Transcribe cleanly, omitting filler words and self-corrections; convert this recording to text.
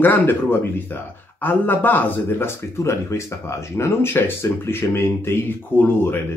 Grande probabilità, alla base della scrittura di questa pagina non c'è semplicemente il colore.